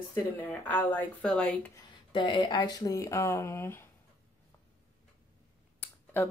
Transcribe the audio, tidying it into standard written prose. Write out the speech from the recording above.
Sitting there, I like feel like that it actually